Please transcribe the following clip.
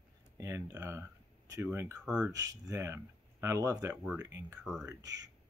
and to encourage them. I love that word, encourage.